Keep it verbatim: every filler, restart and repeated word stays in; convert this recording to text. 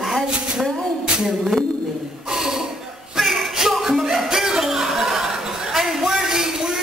Has tried to woo me. Big Jock McDougal! And were ye wooed?